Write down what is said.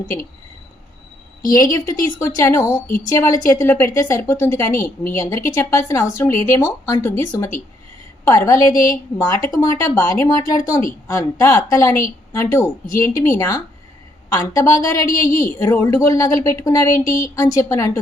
సుమతిని. ఏ gift తీసుకొచ్చానో ఇచ్చే వాళ్ళ చేతుల్లో పెడితే సరిపోతుంది, కానీ మీ అందరికీ చెప్పాల్సిన అవసరం లేదేమో అంటుంది సుమతి. పర్వాలేదే, మాటకు మాట బానే మాట్లాడుతోంది, అంతా అక్కలానే అంటూ, ఏంటి మీనా అంత బాగా రెడీ అయ్యి రోల్డ్ గోల్డ్ నగలు పెట్టుకున్నావేంటి అని చెప్పని అంటుంది.